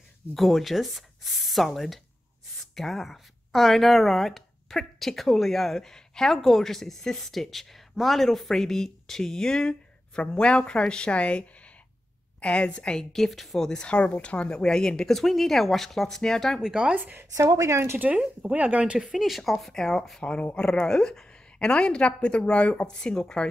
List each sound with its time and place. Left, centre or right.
0.3 s speech: centre
13.1 s speech: centre
13.8 s a woman's voice: left; by 16.6 s centre
16.6 s speech: centre
16.9 s speech: right
17.3 s speech: right
18.1 s speech: centre
18.5 s speech: right
18.9 s speech: centre
19.6 s a woman's voice: centre